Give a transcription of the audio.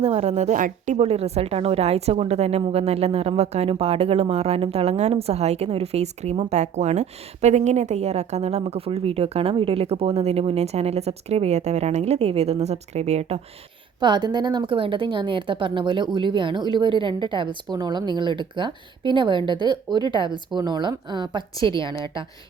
എന്ന് പറയുന്നത് അടിപൊളി റിസൾട്ടാണ്. ഒരാഴ്ച കൊണ്ട് തന്നെ മുഖം നല്ല നിറം വെക്കാനും പാടുകൾ മാറാനും തിളങ്ങാനും സഹായിക്കുന്ന ഒരു ഫേസ് ക്രീമും പാക്കുമാണ്. അപ്പോൾ ഇതെങ്ങനെ തയ്യാറാക്കാമെന്നുള്ള നമുക്ക് ഫുൾ വീഡിയോ കാണാം. വീഡിയോയിലേക്ക് പോകുന്നതിന് മുന്നേ ചാനൽ സബ്സ്ക്രൈബ് ചെയ്യാത്തവരാണെങ്കിൽ ദയവ് ചെയ്തൊന്ന് സബ്സ്ക്രൈബ് ചെയ്യാം കേട്ടോ. അപ്പോൾ ആദ്യം തന്നെ നമുക്ക് വേണ്ടത് ഞാൻ നേരത്തെ പറഞ്ഞ പോലെ ഉലുവയാണ്. ഉലുവ ഒരു 2 ടേബിൾ സ്പൂണോളം നിങ്ങൾ എടുക്കുക. പിന്നെ വേണ്ടത് 1 ടേബിൾ സ്പൂണോളം പച്ചരിയാണ് കേട്ടോ.